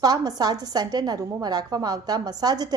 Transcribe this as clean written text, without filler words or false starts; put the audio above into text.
Spa massage સેન્ટરના રૂમોમાં રાખવામાં આવતા મસાજ.